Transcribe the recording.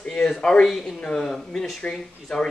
Is already in the ministry. He's already